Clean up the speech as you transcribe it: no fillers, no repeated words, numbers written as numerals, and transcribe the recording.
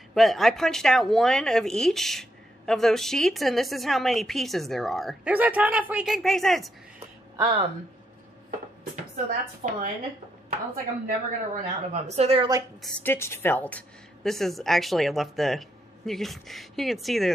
But I punched out one of each of those sheets, and this is how many pieces there are. There's a ton of freaking pieces! So that's fun. I was like, I'm never gonna run out of them. So they're like stitched felt. This is actually, I left the, you can see.